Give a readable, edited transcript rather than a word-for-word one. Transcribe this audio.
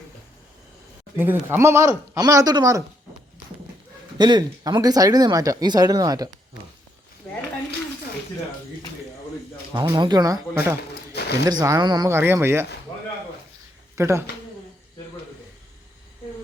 നിക്ക് നിക്ക്. അമ്മ മാറ്, അമ്മ അകത്തോട്ട് മാറ്. ഇല്ല ഇല്ല, നമുക്ക് ഈ സൈഡിൽ നിന്ന് മാറ്റാം, ഈ സൈഡിൽ നിന്ന് മാറ്റാം. മാമ നോക്കിയോണ കേട്ടോ, എന്തൊരു സാധനമെന്ന് നമുക്കറിയാൻ വയ്യ കേട്ടോ.